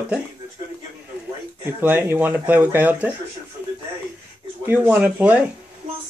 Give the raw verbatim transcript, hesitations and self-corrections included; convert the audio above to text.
You play? You want to play with Coyote? You want to play?